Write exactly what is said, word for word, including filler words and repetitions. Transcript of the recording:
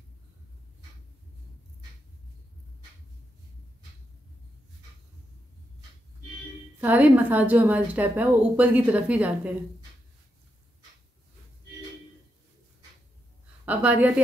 सारे मसाज जो हमारे स्टेप है वो ऊपर की तरफ ही जाते हैं। अब बारी आती है।